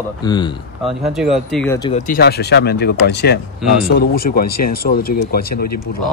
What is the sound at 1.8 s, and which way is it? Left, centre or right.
Speech, left.